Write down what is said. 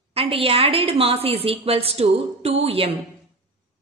And added mass is equals to 2m.